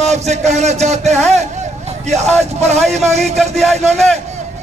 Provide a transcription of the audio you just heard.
आपसे कहना चाहते हैं कि आज पढ़ाई महंगी कर दिया इन्होंने।